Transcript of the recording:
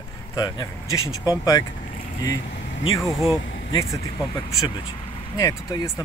te, nie wiem, 10 pompek i nichuchu nie chce tych pompek przybyć. Nie, tutaj jest na